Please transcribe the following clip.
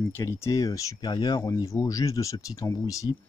Une qualité supérieure au niveau juste de ce petit embout ici.